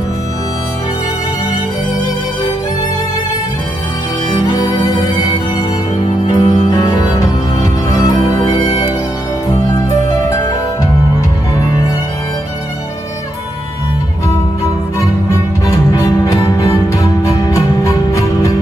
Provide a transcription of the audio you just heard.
(no speech)